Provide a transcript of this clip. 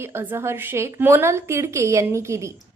अजहर शेख, मोनल तिडके यांनी केली.